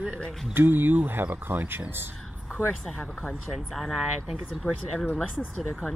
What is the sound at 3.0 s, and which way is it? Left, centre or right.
Speech, left.